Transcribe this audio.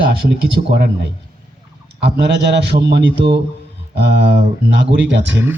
আসলে কিছু করার নাই। আপনারা যারা সম্মানিত নাগরিক আছেন।